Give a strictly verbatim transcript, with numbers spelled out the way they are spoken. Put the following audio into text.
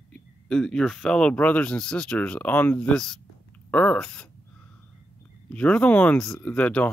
Your fellow brothers and sisters on this earth. You're the ones that don't.